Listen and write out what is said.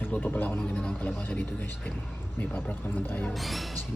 Nagluto pala ako ng ginataang kalabasa dito, guys. Then may paprak naman tayo. Asin.